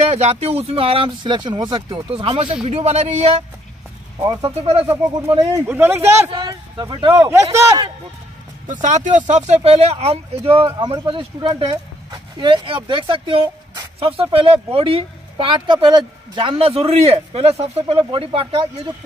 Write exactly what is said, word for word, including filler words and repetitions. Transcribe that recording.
जाते हो उसमें आराम से सिलेक्शन हो सकते हो। तो हमारे वीडियो बना रही है। और सबसे पहले सबको good morning. Good morning sir. सब फिट हो? Yes sir. तो साथियों सबसे पहले हम जो हमारे पास स्टूडेंट है ये आप देख सकते हो। सबसे पहले बॉडी पार्ट का पहले जानना जरूरी है। पहले सबसे पहले बॉडी पार्ट का ये जो।